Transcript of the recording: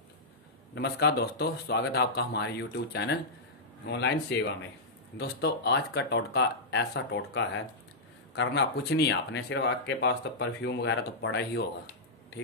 नमस्कार दोस्तों, स्वागत है आपका हमारे YouTube channel online सेवा में। दोस्तों आज का टोटका ऐसा टोटका है, करना कुछ नहीं आपने, सिर्फ आपके पास तो परफ्यूम वगैरह तो पड़ा ही होगा, ठीक।